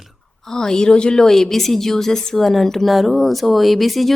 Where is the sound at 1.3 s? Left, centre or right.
Centre.